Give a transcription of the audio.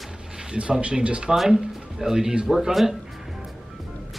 It's functioning just fine. The LEDs work on it.